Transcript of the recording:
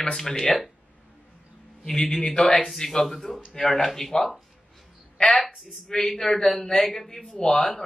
Mas maliit. Hindi din ito x is equal to 2. They are not equal. X is greater than negative 1.